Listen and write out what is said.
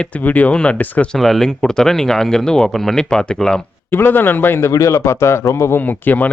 வீடியோவும் நான் டிஸ்கிரிப்ஷனில் லிங்க் கொடுத்துறேன், நீங்கள் அங்கேருந்து ஓப்பன் பண்ணி பார்த்துக்கலாம். இவ்வளோதான் நண்பா, இந்த வீடியோவில் பார்த்தா ரொம்பவும் முக்கியமான.